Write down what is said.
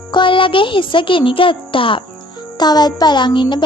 කොල්ලගේ හිස ගිනි ගත්තා. තවත් බලන් ඉන්න.